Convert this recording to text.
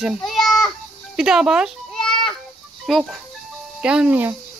Bir daha bağır. Yok. Gelmiyor.